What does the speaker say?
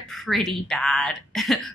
Pretty bad.